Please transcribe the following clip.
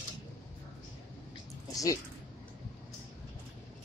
Is it?